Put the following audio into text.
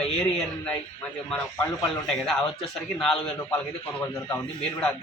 ఏరి ఏరినాయి మంచి మన పళ్ళు పళ్ళు ఉంటాయి కదా, అవి వచ్చేసరికి 4000 రూపాయలకి అయితే కొనుగోలు జరుగుతూ ఉంది. మీరు కూడా.